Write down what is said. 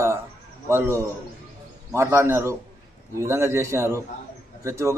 వాళ్ళు మాట్లాడినారు, ఈ విధంగా చేసినారు. ప్రతి ఒక్క.